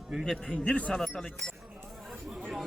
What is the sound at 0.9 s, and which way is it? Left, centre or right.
Speech, centre.